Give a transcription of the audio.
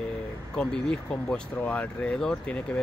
convivís con vuestro alrededor, tiene que ver.